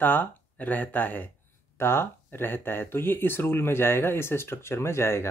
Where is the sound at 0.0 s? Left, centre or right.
Left.